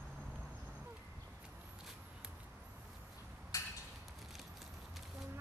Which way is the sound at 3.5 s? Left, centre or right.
Left.